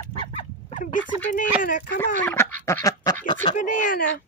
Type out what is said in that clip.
Come get some banana. Come on. Get some banana.